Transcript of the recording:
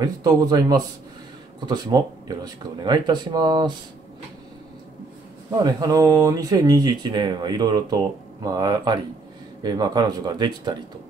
めでとうございます。今年もよろしくお願いいたします。まあね、2021年はいろいろと、まあ、あり、まあ、彼女ができたりと。